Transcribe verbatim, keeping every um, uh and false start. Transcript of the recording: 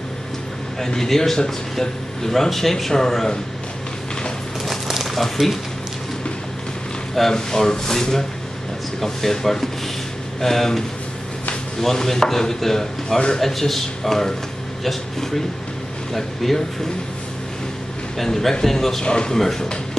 And the idea is that, that the round shapes are, um, are free, um, or libre, that's the complicated part. Um, the one with the, with the harder edges are just free, like beer free, and the rectangles are commercial.